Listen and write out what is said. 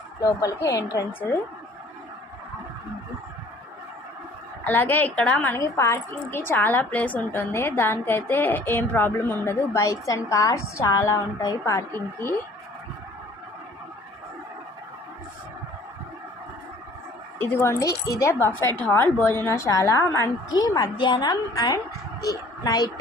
లోపలికి ఎంట్రన్స్. అలాగే ఇక్కడ మనకి పార్కింగ్ కి చాలా ప్లేస్ ఉంటుంది, దానికైతే ఏం ప్రాబ్లం ఉండదు. Bikes and cars చాలా ఉంటాయి పార్కింగ్ కి. ఇదిగోండి, ఇదే బఫెట్ హాల్, భోజనశాల. మనకి మధ్యాహ్నం అండ్ నైట్.